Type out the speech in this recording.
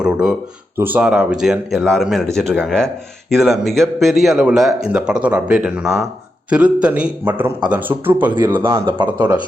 Road, Dushara Vijayan எல்லாருமே நடிச்சிட்ருக்காங்க. இதில் மிகப்பெரிய அளவில் இந்த படத்தோட அப்டேட் என்னென்னா, திருத்தணி மற்றும் அதன் சுற்றுப்பகுதிகளில் தான் அந்த படத்தோட.